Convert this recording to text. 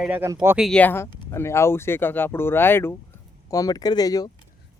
રાયડા કન પોખી ગયા હા અને આવું છે કાંક આપણું રાયડું. કોમેન્ટ કરી દેજો.